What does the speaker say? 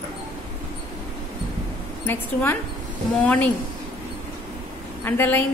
Next one, morning. Underline.